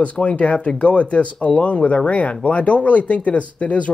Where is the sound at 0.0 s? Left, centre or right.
Left.